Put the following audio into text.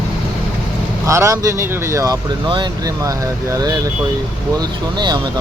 આરામથી નીકળી જાઓ. આપણે નો એન્ટ્રીમાં છે અત્યારે, એટલે કોઈ બોલશું નહીં અમે.